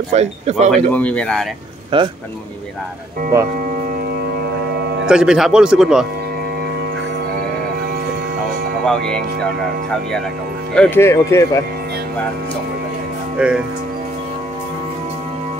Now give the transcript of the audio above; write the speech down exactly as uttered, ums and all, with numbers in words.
ไป ว่าเพิ่นบ่มีเวลาเด้ ฮะ เพิ่นบ่มีเวลาแล้ว บ่เจ้าจะไปถามว่ารู้สึกว่าบ่ เออเขาเขาเว้าเองเจ้าก็ข้าวเดียวแล้วก็โอเค โอเคโอเคไป ว่าส่งไปเลย เออ